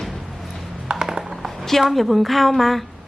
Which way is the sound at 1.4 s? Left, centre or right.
Centre.